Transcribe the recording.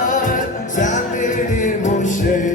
Sen benim o şey.